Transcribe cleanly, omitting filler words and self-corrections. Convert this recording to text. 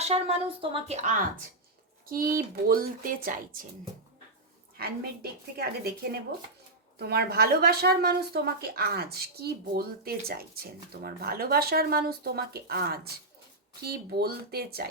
ভালোবাসার মানুষ তোমাকে আজ কি বলতে চাইছেন? হ্যান্ডমেড ডেক থেকে আগে দেখে নেব। তোমার ভালোবাসার মানুষ তোমাকে আজ কি বলতে চাইছেন? তোমার ভালোবাসার মানুষ তোমাকে আজ কি বলতে চাই?